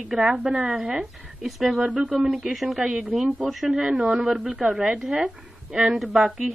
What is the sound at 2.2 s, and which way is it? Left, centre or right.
Speech, centre.